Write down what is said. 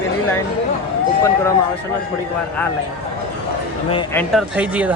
પેલી line open કરવામાં આવશે ને થોડીક વાર આ લાઈન અમે એન્ટર થઈ જઈએ.